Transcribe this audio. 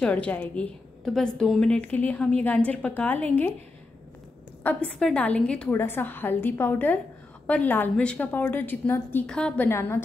चढ़ जाएगी। तो बस 2 मिनट के लिए हम ये गाजर पका लेंगे। अब इस पर डालेंगे थोड़ा सा हल्दी पाउडर और लाल मिर्च का पाउडर। जितना तीखा बनाना।